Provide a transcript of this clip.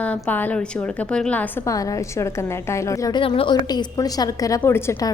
പാലൊഴിച്ച് കൊടുക്കുക. അപ്പോൾ ഒരു ഗ്ലാസ് പാലൊഴിച്ച് കൊടുക്കുന്നത് കേട്ടോ. അതിലോട്ട് നമ്മൾ 1 ടീസ്പൂൺ ശർക്കര പൊടിച്ചിട്ടാണ്.